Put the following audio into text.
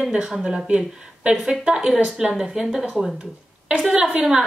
Dejando la piel perfecta y resplandeciente de juventud. Este es de la firma